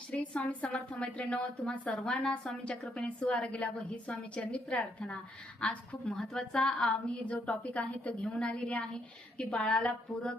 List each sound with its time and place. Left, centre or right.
0.1 s a woman's voice: left